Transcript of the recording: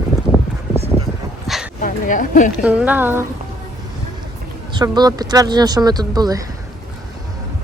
Да. Щоб було підтвердження, що ми тут були.